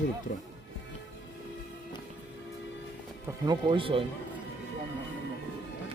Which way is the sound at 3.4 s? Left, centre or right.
Centre.